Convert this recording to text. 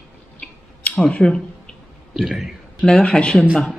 好吃。再来一个。来个海参吧。